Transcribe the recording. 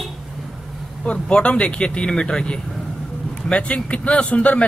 और बॉटम देखिए 3 मीटर की मैचिंग, कितना सुंदर।